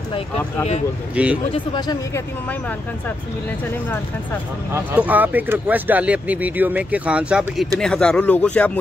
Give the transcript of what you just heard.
Like करती है। जी। मुझे सुबह शाम ये कहती है, मम्मा इमरान खान साहब से मिलने चले, इमरान खान साहब से मिलने। तो आप एक रिक्वेस्ट डालें अपनी वीडियो में कि खान साहब इतने हज़ारों लोगों से आप।